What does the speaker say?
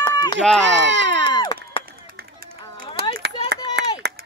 Good job. All right, Seth.